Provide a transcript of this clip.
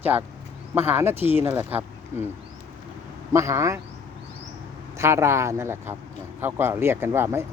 จากมหานทีนั่นแหละครับ มหา ธารานั่นแหละครับเขาก็เรียกกันว่า